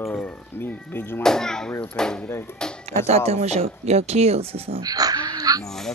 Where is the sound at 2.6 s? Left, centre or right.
Centre.